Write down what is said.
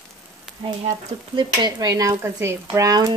I have to flip it right now because it brown.